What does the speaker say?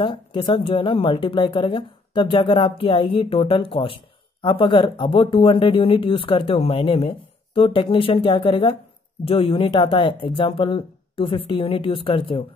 के साथ जो है ना मल्टीप्लाई करेगा, तब जाकर आपकी आएगी टोटल कॉस्ट। आप अगर above 200 unit use करते हो महीने में, तो टेक्नीशियन क्या करेगा, जो यूनिट आता है, example 250 unit use करते हो।